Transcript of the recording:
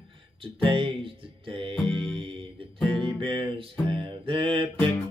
Today's the day the teddy bears have their picnic.